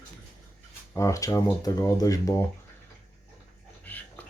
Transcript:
A chciałem od tego odejść, bo.